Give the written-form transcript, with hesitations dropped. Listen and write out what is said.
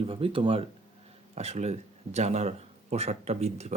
তোমার আসলে জানার প্রসারটা বৃদ্ধি পাবে।